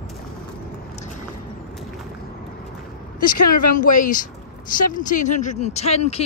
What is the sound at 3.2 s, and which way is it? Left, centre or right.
Speech, left.